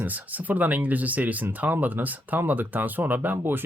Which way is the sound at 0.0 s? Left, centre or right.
Right.